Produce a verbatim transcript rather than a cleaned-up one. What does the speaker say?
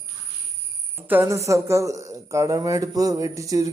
സംസ്ഥാന സർക്കാർ കടമെടുപ്പ് വെട്ടിച്ചുരുക്കി.